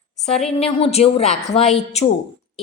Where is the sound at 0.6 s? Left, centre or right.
Left.